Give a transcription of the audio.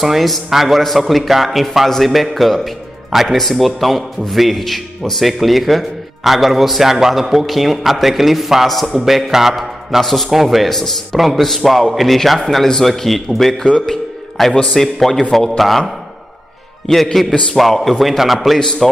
Agora é só clicar em fazer backup. Aqui nesse botão verde, você clica. Agora você aguarda um pouquinho até que ele faça o backup nas suas conversas. Pronto, pessoal, ele já finalizou aqui o backup. Aí você pode voltar. E aqui, pessoal, eu vou entrar na Play Store.